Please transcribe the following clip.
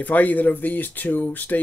If either of these two stay